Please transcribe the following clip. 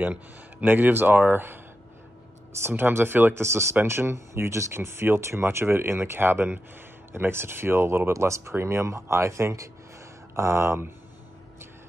Again, negatives are sometimes I feel like the suspension, you just can feel too much of it in the cabin. It makes it feel a little bit less premium, I think.